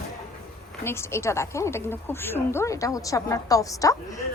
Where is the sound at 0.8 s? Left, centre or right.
Centre.